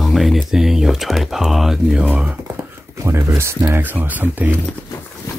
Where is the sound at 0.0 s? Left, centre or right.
Centre.